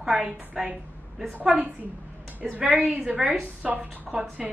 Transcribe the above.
Quite like this quality. It's a very soft cotton.